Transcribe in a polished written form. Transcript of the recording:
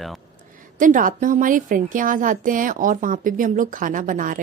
Then रात में हमारी फ्रेंड के यहाँ जाते हैं और वहाँ पे भी हम लोग खाना बना रहे।